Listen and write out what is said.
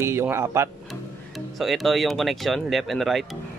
Yung apat. So ito yung connection, left and right.